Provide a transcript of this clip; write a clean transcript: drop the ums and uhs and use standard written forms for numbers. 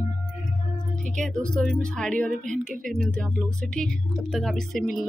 ठीक है दोस्तों, अभी मैं साड़ी वाड़ी पहन के फिर मिलती हूँ आप लोगों से, ठीक। तब तक आप इससे मिल लो।